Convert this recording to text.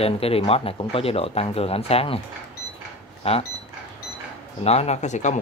Trên cái remote này cũng có chế độ tăng cường ánh sáng này. Đó, nó sẽ có một.